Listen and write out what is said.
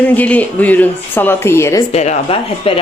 Gelin buyurun, salata yeriz beraber. Hep beraber.